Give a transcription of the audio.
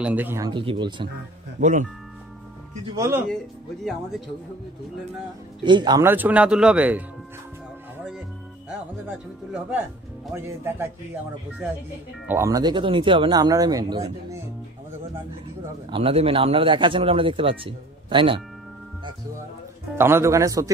দেখি আঙ্কেল কি বলছেন, বলুন। কিছু বলো। বলছি আমাদের ছবি ছবি তুললেন না। এই আপনাদের ছবি না তুললে হবে? আমরা যে, হ্যাঁ, আমাদের না ছবি তুললে হবে? আমরা যে দেখাচ্ছি, আমরা বসে আছি। ও, আপনাদেরকে তো নিতে হবে না, আপনারাই মেন দোকান। আমাদের ঘরে না নিলে কি করে হবে? আপনাদের মেন, আপনারা দেখাচ্ছেন বলে আমরা দেখতে পাচ্ছি, তাই না? 100। তো আপনাদের দোকানে সত্যি।